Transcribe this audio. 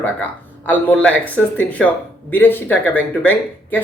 টাকা। আলমুল্লা এক্সচেঞ্জ 382 টাকা bank to bank. Cash.